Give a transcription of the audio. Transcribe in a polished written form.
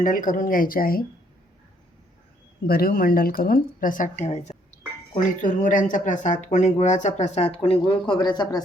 मंडल करून घ्यायचे आहे. भरीव मंडल करून प्रसाद ठेवायचा. कोणी चुरमुऱ्यांचा प्रसाद, कोणी गुळाचा प्रसाद, कोणी गुळ खोबऱ्याचा प्रसाद.